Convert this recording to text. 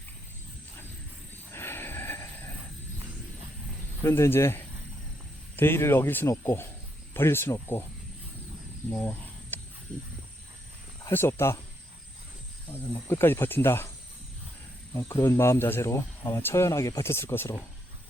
그런데 이제 대의를 어길 수는 없고 버릴 수는 없고 뭐 할 수 없다. 뭐 끝까지 버틴다. 그런 마음 자세로 아마 처연하게 버텼을 것으로.